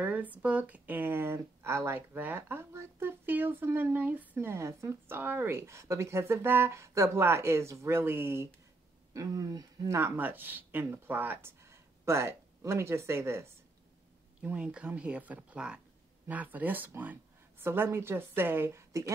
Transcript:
Book, and I like that. I like the feels and the niceness. I'm sorry. But because of that, the plot is really not much in the plot. But let me just say this. You ain't come here for the plot. Not for this one. So let me just say the